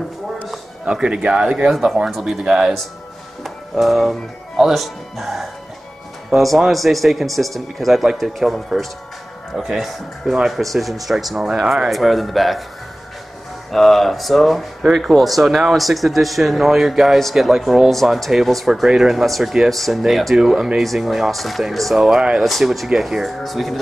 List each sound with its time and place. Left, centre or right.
0.9 s speech: centre
1.7 s speech: centre
2.4 s speech: centre
3.4 s speech: centre
13.7 s speech: centre
22.4 s speech: centre